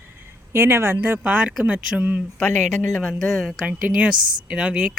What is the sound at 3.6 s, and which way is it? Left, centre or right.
Speech, centre.